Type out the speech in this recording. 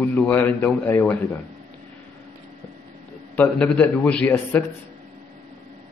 كلها عندهم آية واحدة. طيب نبدأ بوجه السكت.